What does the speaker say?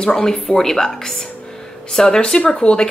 These were only 40 bucks. So they're super cool. They